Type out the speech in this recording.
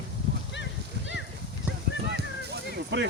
Прыг.